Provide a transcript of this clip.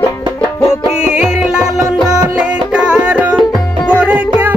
ফকির লালন বলে কারণ করে।